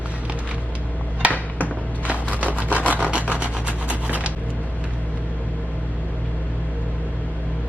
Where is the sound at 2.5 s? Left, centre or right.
Right.